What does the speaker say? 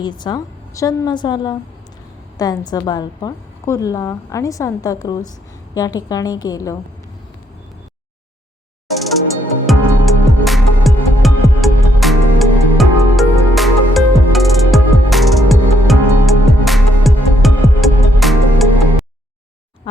चा जन्म झाला. त्यांचं बालपण कुर्ला आणि सांताक्रूझ या ठिकाणी गेलं.